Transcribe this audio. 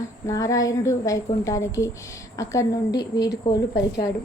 నారాయణుడు వైకుంఠానికి అక్కడి నుండి వీడ్కోలు పలికాడు.